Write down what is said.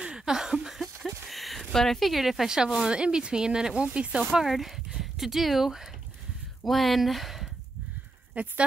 But I figured if I shovel in the in-between, then it won't be so hard to do when it's done.